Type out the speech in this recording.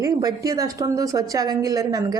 ಬಟ್ಟೆ ಅದು ಅಷ್ಟೊಂದು ಸ್ವಚ್ಛ ಆಗಂಗಿಲ್ಲ ರೀ ನನಗೆ.